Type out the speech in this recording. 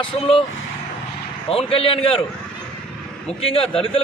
రాష్ట్రంలో పవన్ కళ్యాణ్ గారు ముఖ్యంగా దళితుల